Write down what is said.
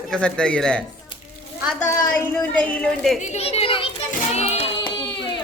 ഒക്കെ സെറ്റാക്കിയല്ലേ? അതാ ഇലുന്റെ.